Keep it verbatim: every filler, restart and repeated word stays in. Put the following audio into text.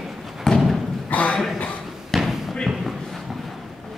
Three.